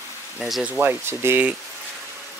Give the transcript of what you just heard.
That's just white, you dig?